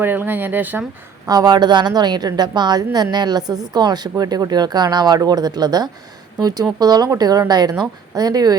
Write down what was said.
പരിപാടികളും കഴിഞ്ഞതിന് ശേഷം അവാർഡ് ദാനം തുടങ്ങിയിട്ടുണ്ട്. അപ്പോൾ ആദ്യം തന്നെ LSS scholarship കിട്ടിയ കുട്ടികൾക്കാണ് അവാർഡ് കൊടുത്തിട്ടുള്ളത്. 130ഓളം കുട്ടികളുണ്ടായിരുന്നു. അതിന്റെ.